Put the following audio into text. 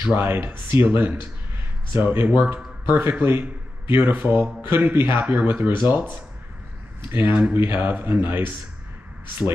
dried sealant. So it worked perfectly, beautiful, couldn't be happier with the results. And we have a nice slate.